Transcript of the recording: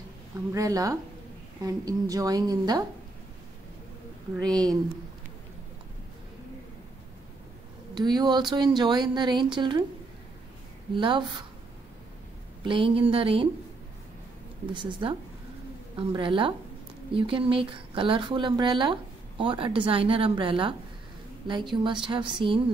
Umbrella and enjoying in the rain. Do you also enjoy in the rain, children? Love playing in the rain? This is the umbrella. You can make colorful umbrella or a designer umbrella, like you must have seen.